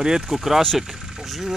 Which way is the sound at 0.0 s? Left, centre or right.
Centre.